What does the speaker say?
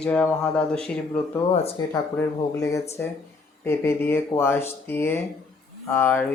বিজয়া মহাদ্বাদশীর ব্রত। আজকে ঠাকুরের ভোগ লেগেছে পেঁপে দিয়ে, কোয়াশ দিয়ে, আর।